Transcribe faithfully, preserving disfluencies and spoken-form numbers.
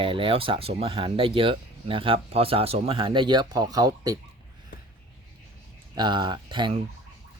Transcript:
แล้วสะสมอาหารได้เยอะนะครับ พอสะสมอาหารได้เยอะพอเขาติด แทง